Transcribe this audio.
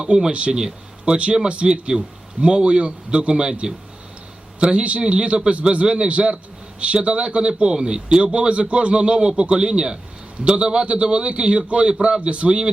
Уманщині очима свідків, мовою документів. Трагічний літопис безвинних жертв ще далеко не повний, і обов'язок кожного нового покоління додавати до великої гіркої правди свої.